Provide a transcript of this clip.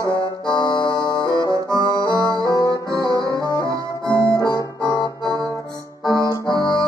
(no speech)